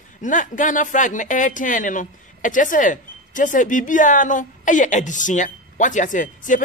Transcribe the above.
Na Ghana flag no ɛɛtɛn no, ɛkyerɛ sɛ biribiara no ɛyɛ adesua. Wate aseɛ? Sɛ yɛpɛ.